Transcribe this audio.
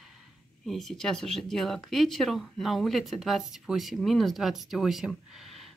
И сейчас уже дело к вечеру. На улице 28, минус 28.